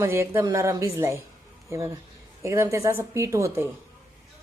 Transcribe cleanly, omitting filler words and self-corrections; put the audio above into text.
म्हणजे एकदम नरम भिजलाय. हे बघा, एकदम त्याचं असं पीठ होतंय.